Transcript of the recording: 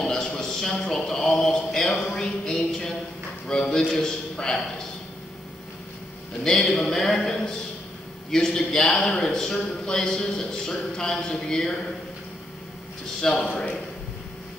Was central to almost every ancient religious practice. The Native Americans used to gather in certain places at certain times of year to celebrate.